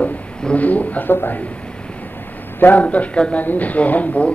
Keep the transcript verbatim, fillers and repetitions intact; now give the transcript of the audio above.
मृदू असत आहे. त्या अंतःकरणाने सोहम बोध.